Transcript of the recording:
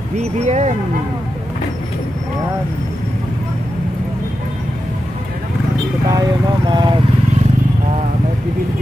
BBM. Ayan. Dito tayo, no, may bibili.